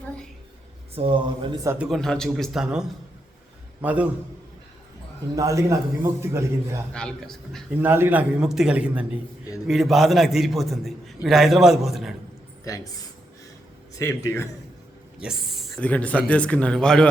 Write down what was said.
So అవన్నీ సర్దుకుంటున్నాను, చూపిస్తాను. మధు, ఇన్నాళ్ళకి నాకు విముక్తి కలిగిందిరా. ఇన్నాళ్ళకి నాకు విముక్తి కలిగిందండి. వీడి బాధ నాకు తీరిపోతుంది. వీడు హైదరాబాద్ పోతున్నాడు. Thanks, same to you. Yes, ఎందుకంటే సర్దేసుకున్నాడు వాడు.